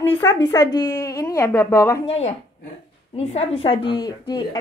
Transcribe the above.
Nisa bisa di ini ya, bawahnya ya. Nisa bisa di.